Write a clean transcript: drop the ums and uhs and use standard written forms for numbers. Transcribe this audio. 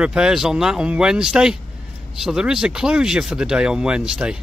Repairs on that on Wednesday. So there is a closure for the day on Wednesday.